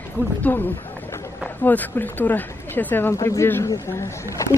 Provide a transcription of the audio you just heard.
Скульптуру. Вот скульптура. Сейчас я вам приближу.